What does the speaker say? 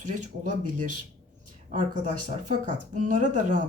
Süreç olabilir arkadaşlar. Fakat bunlara da rağmen